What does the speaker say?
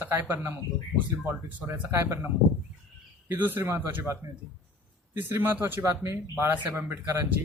काय परिणाम होतो, मुस्लिम पॉलिटिक्सवर याचा काय परिणाम होतो, ही दुसरी महत्त्वाची बातमी होती. तिसरी महत्त्वाची बातमी बाळासाहेब आंबेडकरांची.